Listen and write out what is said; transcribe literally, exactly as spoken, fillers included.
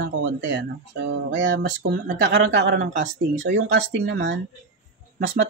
Ng konti, ano. So, kaya mas kum- nagkakaroon kakaroon ng casting. So, yung casting naman, mas mat-